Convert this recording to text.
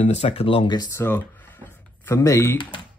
The second longest. So for me,